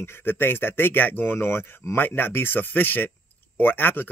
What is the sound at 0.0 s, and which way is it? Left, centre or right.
Speech, left.